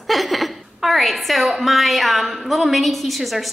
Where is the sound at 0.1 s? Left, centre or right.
Centre.